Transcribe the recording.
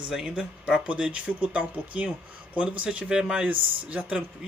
Ainda, para poder dificultar um pouquinho. Quando você tiver mais já tranquilo.